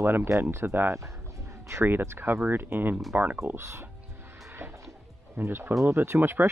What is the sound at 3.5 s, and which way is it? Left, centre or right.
Speech, right.